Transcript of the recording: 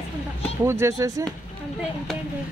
పూజ చేసేసి. అంతే, ఇంకేం.